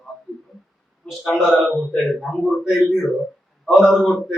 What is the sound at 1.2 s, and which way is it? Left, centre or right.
A man's voice, centre.